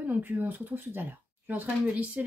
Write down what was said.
Donc on se retrouve tout à l'heure. Je suis en train de me lisser.